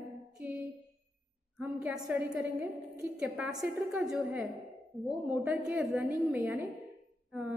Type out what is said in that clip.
कि हम क्या स्टडी करेंगे कि कैपेसिटर का जो है वो मोटर के रनिंग में यानी।